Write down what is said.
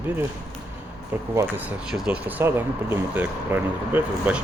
Паркуватися чи вздовж фасада, ну, придумати, як правильно зробити. Бачимо.